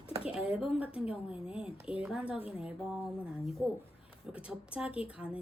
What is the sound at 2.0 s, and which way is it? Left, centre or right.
Speech, centre.